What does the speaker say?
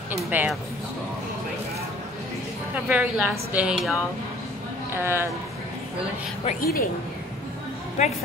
In Banff. Our very last day, y'all. And we're eating breakfast.